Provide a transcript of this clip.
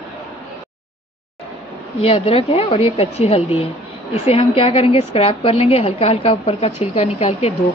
ये अदरक है और ये कच्ची हल्दी है। इसे हम क्या करेंगे, स्क्रैप कर लेंगे, हल्का हल्का ऊपर का छिलका निकाल के धो।